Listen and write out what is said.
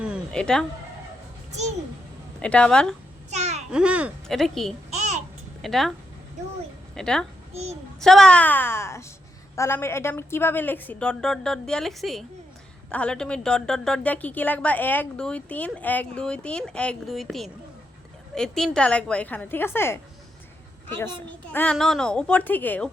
এটা? 3। এটা আবার? 4। এটা কি? 1। এটা? 2। এটা? 3। সাবাস। তাহলে আমি এটা কিভাবে লিখছি? Dot dot dot দিয়া লিখছি। তাহলে তুমি dot dot dot দিয়া কি কি লাগবা? 1 2 3 1 2 3 1 2 3, এই তিনটা লাগবা এখানে, ঠিক আছে? ঠিক আছে। হ্যাঁ, নো নো, উপর থেকে।